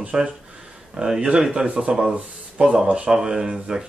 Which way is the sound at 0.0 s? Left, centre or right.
Right.